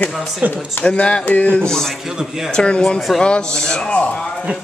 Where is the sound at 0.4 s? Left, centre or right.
Right.